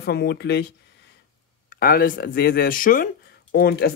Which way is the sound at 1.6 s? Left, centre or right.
Left.